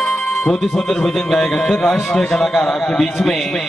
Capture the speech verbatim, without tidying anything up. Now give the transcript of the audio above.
बहुत ही सुंदर भजन गायक अंतरराष्ट्रीय कलाकार आपके बीच में।